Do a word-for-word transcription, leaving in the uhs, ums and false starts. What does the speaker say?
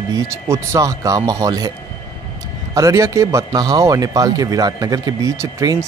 बीच उत्साह का माहौल है। अररिया के बथनाहा और नेपाल के विराटनगर के बीच ट्रेन।